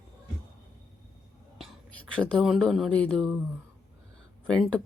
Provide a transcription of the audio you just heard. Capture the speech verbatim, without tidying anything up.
Extra ತೊಗೊಂಡು ನೋಡಿ, ಇದು ಫ್ರಂಟ್.